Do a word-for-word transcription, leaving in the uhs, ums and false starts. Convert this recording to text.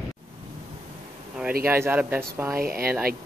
Alrighty guys, out of Best Buy, and I